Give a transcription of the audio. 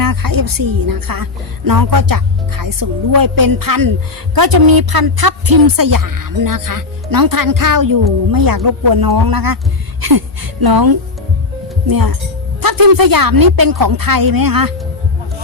นะคะ FC นะคะ น้องก็จะขายส่งด้วยเป็นพันธุ์ก็จะมีพันธุ์ทับทิมสยามนะคะ น้องทานข้าวอยู่ไม่อยากรบกวนน้องนะคะ น้อง เนี่ยทับทิมสยามนี่เป็นของไทยไหมคะ